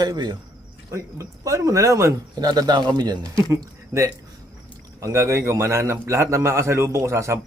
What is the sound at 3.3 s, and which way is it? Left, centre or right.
A man's voice, right.